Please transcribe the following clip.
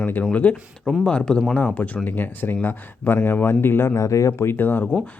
நினைக்கிறவங்களுக்கு ரொம்ப அற்புதமான ஆப்பர்ச்சுனிட்டிங்க. சரிங்களா? பாருங்கள், வண்டிலாம் நிறையா போயிட்டு தான் இருக்கும்.